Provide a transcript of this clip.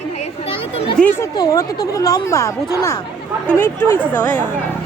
দিয়েছে তো, ওরা তো তুমি লম্বা, বুঝো না, তুমি একটু ইচ্ছে যাও। হ্যাঁ।